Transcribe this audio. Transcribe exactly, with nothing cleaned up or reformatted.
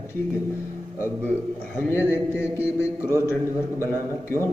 ठीक है, अब हम ये देखते हैं कि भाई क्रॉस डंडवर्क बनाना क्यों।